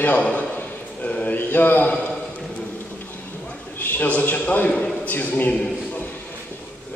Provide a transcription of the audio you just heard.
Матеріалах. Я ще зачитаю ці зміни.